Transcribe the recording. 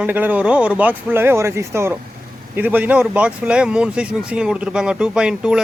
ரெண்டு கலர் வரும். ஒரு பாக்ஸ் ஃபுல்லாகவே ஒரே சைஸ் தான் வரும். இது பார்த்தீங்கன்னா ஒரு பாக்ஸ் ஃபுல்லாகவே மூணு சைஸ் மிக்சிங் கொடுத்துருப்பாங்க. 2.2ல்.